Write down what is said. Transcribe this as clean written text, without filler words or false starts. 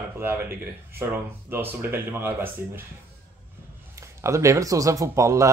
Med på det er veldig gøy. Sjøl om det også blir veldig mange arbeidstimer. Ja, det blir vel stort sett fotball.